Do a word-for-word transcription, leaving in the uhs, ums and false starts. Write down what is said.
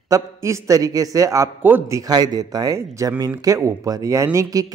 तब इस तरीके से आपको दिखाई देता है ज़मीन के ऊपर, यानी कि।